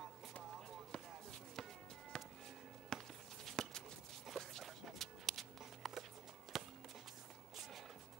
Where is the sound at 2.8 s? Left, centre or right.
Centre.